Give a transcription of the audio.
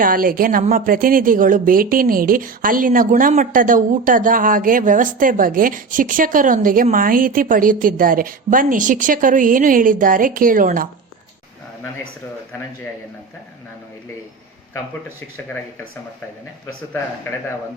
ಶಾಲೆಗೆ ನಮ್ಮ ಪ್ರತಿನಿಧಿಗಳು ಭೇಟಿ ನೀಡಿ ಅಲ್ಲಿನ ಗುಣಮಟ್ಟದ ಊಟದ ಹಾಗೆ ವ್ಯವಸ್ಥೆ ಬಗ್ಗೆ ಶಿಕ್ಷಕರೊಂದಿಗೆ ಮಾಹಿತಿ ಪಡೆಯುತ್ತಿದ್ದಾರೆ. ಬನ್ನಿ, ಶಿಕ್ಷಕರು ಏನು ಹೇಳಿದ್ದಾರೆ ಕೇಳೋಣ. ನನ್ನ ಹೆಸರು ಧನಂಜಯ ಎನ್ ಅಂತ. ನಾನು ಇಲ್ಲಿ ಕಂಪ್ಯೂಟರ್ ಶಿಕ್ಷಕರಾಗಿ ಕೆಲಸ ಮಾಡ್ತಾ ಇದ್ದೇನೆ. ಪ್ರಸ್ತುತ ಕಳೆದ ಒಂದು